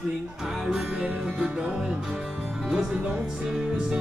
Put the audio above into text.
Thing I remember knowing was a lonesome whistle.